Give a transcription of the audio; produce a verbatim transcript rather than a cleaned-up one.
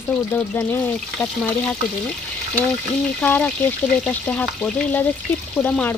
ಉದ್ದ ಉದ್ದನೇ ಕಟ್ ಮಾಡಿ ಹಾಕಿದ್ದೀನಿ. ನಿಮಗೆ ಖಾರಕ್ಕೆ ಎಷ್ಟು ಬೇಕಷ್ಟು ಹಾಕ್ಬೋದು, ಇಲ್ಲಾಂದರೆ ಸ್ಕಿಪ್ ಕೂಡ ಮಾಡ್ಬೋದು.